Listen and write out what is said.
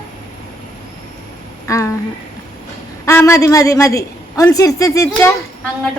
ആ ആ, മതി മതി മതി. ഒന്ന് ചിരിച്ച ചിരിച്ച. അങ്ങോട്ട്.